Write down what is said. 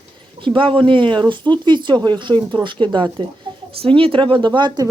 Хіба вони ростуть від цього, якщо їм трошки дати? Свині треба давати.